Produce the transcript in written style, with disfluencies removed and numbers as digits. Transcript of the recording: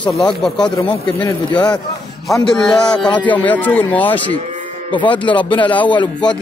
لأكبر قدر ممكن من الفيديوهات. الحمد لله قناة يوميات سوق المواشي بفضل ربنا الأول وبفضل.